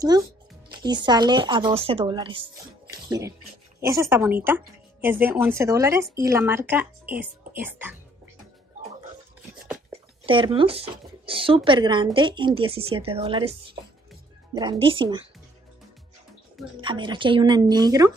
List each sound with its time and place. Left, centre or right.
0.1 s speech: centre
10.2 s speech: centre
16.8 s speech: centre